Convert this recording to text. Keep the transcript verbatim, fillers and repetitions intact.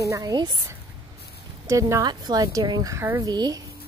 Nice. Did not flood during Harvey.